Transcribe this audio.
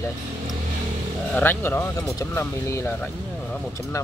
Đây. Rãnh của nó cái 1.5 mm là rãnh của nó 1.5.